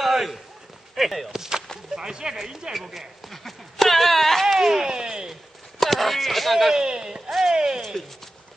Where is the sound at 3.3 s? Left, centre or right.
Centre.